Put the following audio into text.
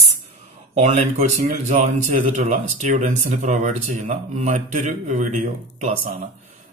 Online കോച്ചിങ്ങിൽ join ചെയ്തിട്ടുള്ള സ്റ്റുഡൻസിന് provide ചെയ്യുന്ന മറ്റൊരു വീഡിയോ ക്ലാസ് ആണ്.